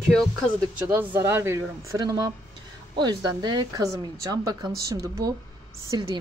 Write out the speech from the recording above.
Kazıdıkça da zarar veriyorum fırınıma. O yüzden de kazımayacağım. Bakın şimdi bu sildiğim.